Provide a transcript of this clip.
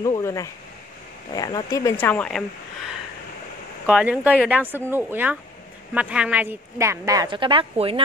Nụ rồi này. Đấy ạ, nó tiếp bên trong ạ em. Có những cây nó đang sưng nụ nhá. Mặt hàng này thì đảm bảo cho các bác cuối năm.